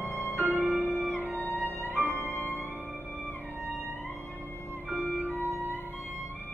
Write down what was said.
(no speech)